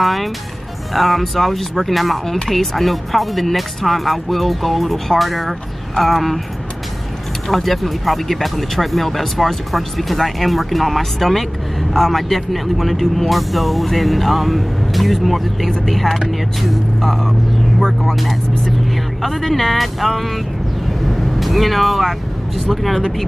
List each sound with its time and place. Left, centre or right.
0.0 s speech: centre
7.4 s speech: centre
19.2 s speech: centre
21.1 s vehicle: centre
22.7 s speech: centre